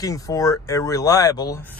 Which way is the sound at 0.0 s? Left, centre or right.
Centre.